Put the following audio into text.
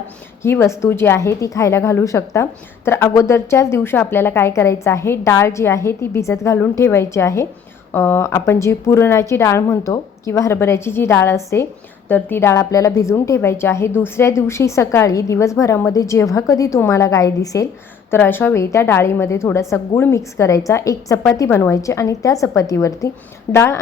ही वस्तू जी आहे ती खायला घालू शकता. तर अगोदरच्याच दिवशी आपल्याला काय करायचं आहे, डाळ जी आहे ती भिजत घालून ठेवायची आहे. आपण जी पुरणाची डाळ म्हणतो किंवा हरभऱ्याची जी डाळ असते तर ती डाळ आपल्याला भिजवून ठेवायची आहे. दुसऱ्या दिवशी सकाळी दिवसभरामध्ये जेव्हा कधी तुम्हाला गाय दिसेल तर अशा वेळी त्या डाळीमध्ये थोडासा गूळ मिक्स करायचा, एक चपाती बनवायची आणि त्या चपातीवरती डाळ.